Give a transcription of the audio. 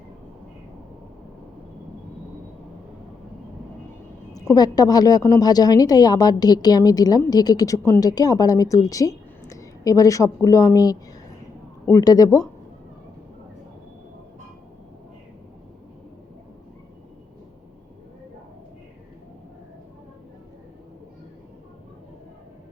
খুব একটা ভালো এখনও ভাজা হয়নি, তাই আবার ঢেকে আমি দিলাম। ঢেকে কিছুক্ষণ রেখে আবার আমি তুলছি। এবারে সবগুলো আমি উল্টে দেব।